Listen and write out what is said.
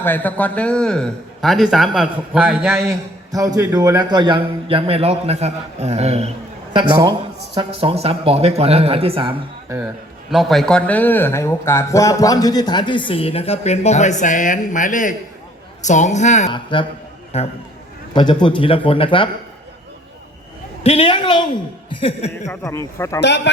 ไว้ตะกอนเด้อ ฐานที่สามอ่ะผม ไอ้ใหญ่ เท่าที่ดูแล้วก็ยังไม่ล็อกนะครับ เออ สักสองสามบอกไปก่อนนะฐานที่สาม เออลองไปก่อนเด้อให้โอกาส ความพร้อมอยู่ที่ฐานที่สี่นะครับ เป็นบ้องไฟแสนหมายเลข25ครับครับ เราจะพูดทีละคนนะครับ พี่เลี้ยงลง เขาทำ ต่อไป